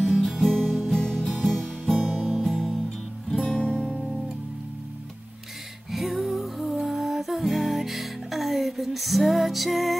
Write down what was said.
You are the light I've been searching.